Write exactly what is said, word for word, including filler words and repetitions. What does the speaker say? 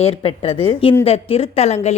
பெயர் பெற்றது. இந்த திருத்தலங்களில்.